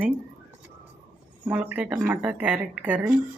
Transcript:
ములక్కాయ టమాటా carrot curry.